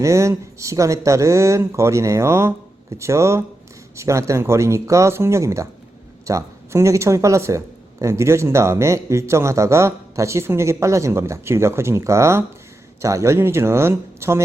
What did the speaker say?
시간에 따른 거리네요. 그쵸? 시간에 따른 거리니까 속력입니다. 자, 속력이 처음에 빨랐어요. 그다음에 느려진 다음에 일정하다가 다시 속력이 빨라지는 겁니다. 기울기가 커지니까. 자, 열린우주는 처음에